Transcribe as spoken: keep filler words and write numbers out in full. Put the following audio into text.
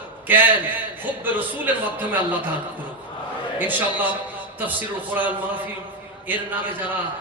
জ্ঞান হুব্বে রসুলের মাধ্যমে আল্লাহ দান করুন ইনশাআল্লাহ। তাফসিরুল কোরআন মাহফিল এর নামে যারা।